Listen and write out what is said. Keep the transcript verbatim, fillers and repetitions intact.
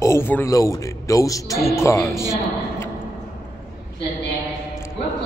Overloaded. Those two cars. The next Brooklyn.